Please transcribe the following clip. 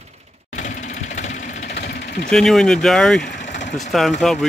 Continuing the diary, this time I thought we